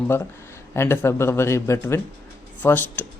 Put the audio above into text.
And February between 1st.